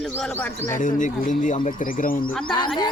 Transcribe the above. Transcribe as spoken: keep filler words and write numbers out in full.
బడి ఉంది, గుడి ఉంది, అంబేద్కర్ విగ్రహం ఉంది.